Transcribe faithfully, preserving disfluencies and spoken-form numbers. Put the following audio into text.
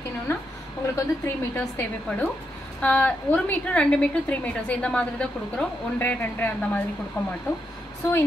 தைக்கணும்னா உங்களுக்கு வந்து three metres தேவைப்படும். ஒரு மீட்டர், ரெண்டு metre, three metres இந்த மாதிரி தான் கொடுக்குறோம். ஒன்றரை, ரெண்டரை அந்த மாதிரி கொடுக்க மாட்டோம். ஸோ.